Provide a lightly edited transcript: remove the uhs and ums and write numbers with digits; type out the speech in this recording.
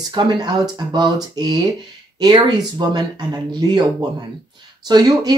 Coming out about a Aries woman and a Leo woman. So you